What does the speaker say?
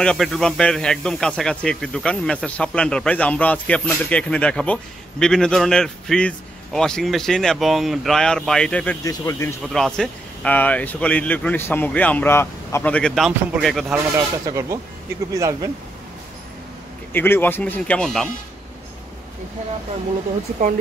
Petrol পাম্পের একদম কাছাকাছি একটি দোকান, মেসার শাপলা এন্টারপ্রাইজ। আমরা আজকে আপনাদেরকে এখানে দেখাবো বিভিন্ন ধরনের fridge, washing machine এবং ড্রায়ার বা এই টাইপের যে সকল জিনিসপত্র আছে, এই সকল ইলেকট্রনিক্স সামগ্রী। আমরা আপনাদেরকে দাম সম্পর্কে একটা ধারণা দেওয়ার চেষ্টা করব। একটু প্লিজ আসবেন। এগুলি ওয়াশিং মেশিন কেমন দাম? এখানে আপনার মূলত হচ্ছে।